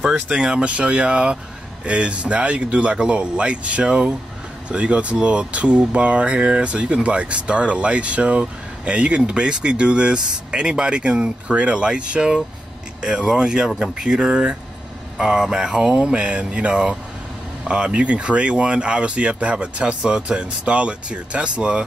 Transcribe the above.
First thing I'm gonna show y'all is now you can do like a little light show. So you go to the little toolbar here, so you can like start a light show, and you can basically do this. Anybody can create a light show as long as you have a computer at home, and you know, you can create one. Obviously you have to have a Tesla to install it to your Tesla.